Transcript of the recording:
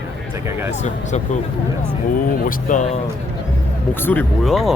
Take care, guys. So cool. 오, 멋있다. 목소리 뭐야?